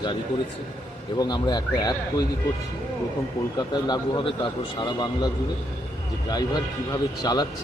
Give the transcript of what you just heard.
জারি করেছি এবং আমরা একটা অ্যাপ তৈরি করছি। প্রথম কলকাতায় লাগু হবে, তারপর সারা বাংলা জুড়ে, যে ড্রাইভার কিভাবে চালাচ্ছে।